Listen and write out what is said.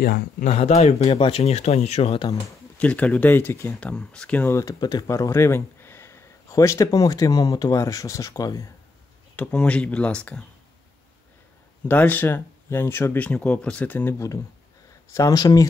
Я нагадаю, бо я бачу, ніхто нічого там, кілька людей тільки там скинули по тих пару гривень. Хочете допомогти моєму товаришу Сашкові? То поможіть, будь ласка. Дальше я нічого більш нікого просити не буду. Сам що міг.